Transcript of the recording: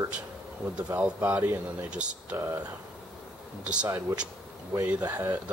With the valve body, and then they just decide which way the